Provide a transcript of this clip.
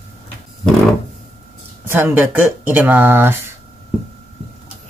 300入れます。